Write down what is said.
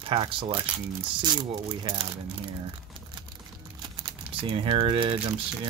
Pack selection and see what we have in here. I'm seeing Heritage. I'm seeing.